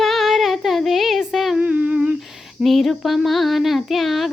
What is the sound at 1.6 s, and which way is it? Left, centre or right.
Humming, right.